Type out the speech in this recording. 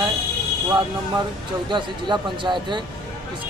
Ward number 14 से जिला पंचायत है।